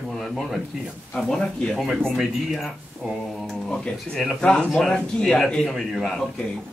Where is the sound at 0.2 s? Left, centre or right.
Centre.